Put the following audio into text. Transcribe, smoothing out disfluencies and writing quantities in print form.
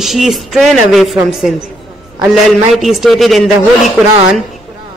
She strain away from sins. Allah Almighty stated in the Holy Quran,